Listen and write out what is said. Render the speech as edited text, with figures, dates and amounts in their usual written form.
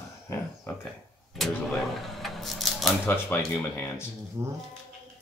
Yeah, okay. There's the label. Untouched by human hands. Mm-hmm.